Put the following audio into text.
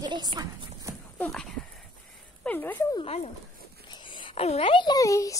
Tigresa humana. Bueno, no es humano. ¿Alguna vez la habéis?